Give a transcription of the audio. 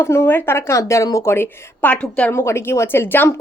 নোহোয়ার তারা কাঁদতে আরম্ভ করে, পা ঠুকতে আরম্ভ করে, কেউ আছে জাম্প।